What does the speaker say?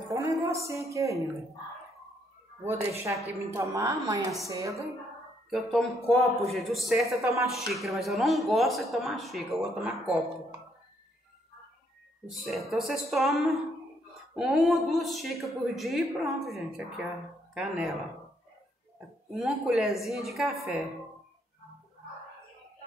Um negocinho aqui ainda. Vou deixar aqui me tomar amanhã cedo. Que eu tomo copo, gente. O certo é tomar xícara, mas eu não gosto de tomar xícara, eu vou tomar copo. O certo. Então vocês tomam uma ou duas xícaras por dia e pronto, gente. Aqui, ó, canela. Uma colherzinha de café.